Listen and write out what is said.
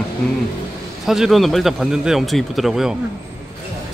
사진으로는 일단 봤는데 엄청 이쁘더라고요.